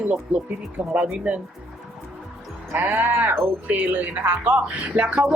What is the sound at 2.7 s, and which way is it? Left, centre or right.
Speech, right.